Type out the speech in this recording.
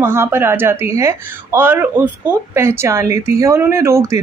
वहाँ पर आ जाती है और उसको पहचान लेती है और उन्हें रोक देती।